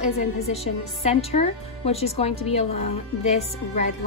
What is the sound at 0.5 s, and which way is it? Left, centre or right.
A woman's voice, centre.